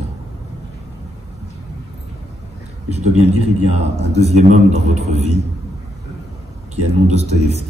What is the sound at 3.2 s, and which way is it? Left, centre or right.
A man's voice, right.